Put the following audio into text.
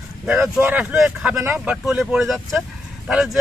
দেখা জ্বর আসলে খাবে না বা টলে পড়ে যাচ্ছে, তাহলে যে।